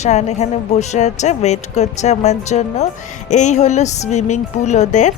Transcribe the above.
শান এখানে বসে আছে, ওয়েট করছে আমার জন্য। এই হলো সুইমিং পুল ওদের।